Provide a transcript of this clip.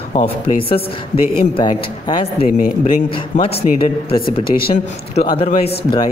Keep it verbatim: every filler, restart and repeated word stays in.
Of places they impact, as they may bring much needed precipitation to otherwise dry.